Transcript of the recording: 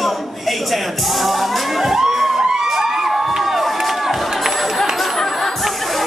A-Town.